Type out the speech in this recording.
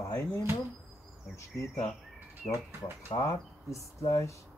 Nehme, dann steht da j Quadrat ist gleich.